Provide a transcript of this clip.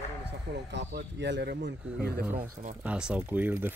Sunt acolo în capăt, ele rămân cu Ile de France. A, sau cu Ile de.